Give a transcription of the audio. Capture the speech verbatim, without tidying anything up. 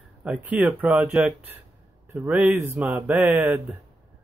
IKEA project to raise my bed.